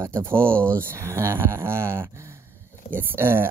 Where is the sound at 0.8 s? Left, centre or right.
Centre.